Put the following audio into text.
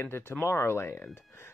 Into Tomorrowland.